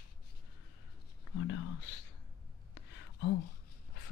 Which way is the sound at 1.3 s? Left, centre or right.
Left.